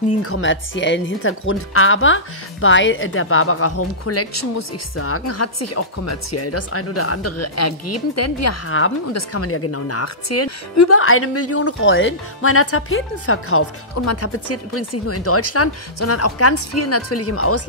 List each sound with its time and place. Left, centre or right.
0.2 s a woman's voice: left